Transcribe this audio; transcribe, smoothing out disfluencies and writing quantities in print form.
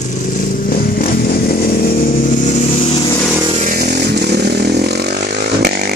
(no speech)